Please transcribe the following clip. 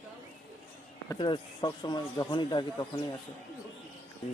হাতিরা সবসময় যখনই ডাকি তখনই আসে।